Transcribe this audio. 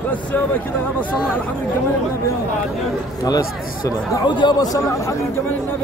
بس يابا كده يابا صلى على حضرة جمال النبي يابا. عليه الصلاة والسلام. دعود يابا صلى على حضرة جمال النبي.